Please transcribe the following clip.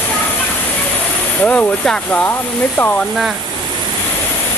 เออหัวจักรเหรอ มันไม่ตอนนะ